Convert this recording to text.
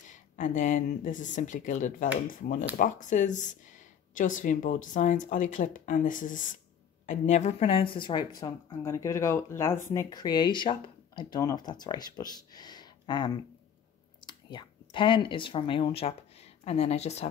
And then this is Simply Gilded Vellum from one of the boxes. Josephine Bow Designs, Ollie Clip, and this is, I never pronounce this right, so I'm going to give it a go. Lasnik Create Shop. I don't know if that's right, but yeah. Pen is from my own shop. And then I just have